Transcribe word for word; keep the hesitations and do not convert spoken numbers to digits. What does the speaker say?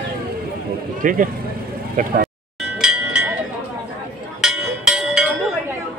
Okay ठीक है, cut.